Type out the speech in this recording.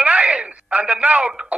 Alliance and now.